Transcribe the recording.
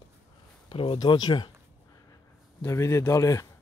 Prvo dođe da vidi da li